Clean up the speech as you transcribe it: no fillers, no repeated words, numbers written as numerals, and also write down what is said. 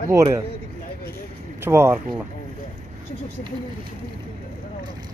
بوري تبارك الله. شوف شوف.